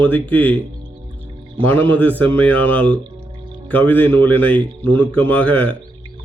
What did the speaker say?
ஒதுக்கி மனமது செம்மையானால் கவிதை நூலினை நுணுக்கமாக.